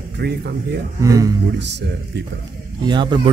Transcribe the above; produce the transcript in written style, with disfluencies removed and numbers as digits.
Tree come here, then Buddhist people. यहाँ पर।